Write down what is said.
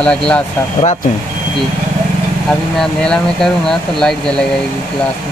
वाला ग्लास था रात में। जी। अभी मैं अंधेरा में करूँगा तो लाइट जलेगा ये ग्लास में।